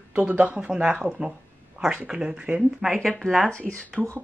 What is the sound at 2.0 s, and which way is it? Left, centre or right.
Speech, centre.